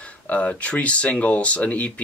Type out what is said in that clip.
3 singles, an EP.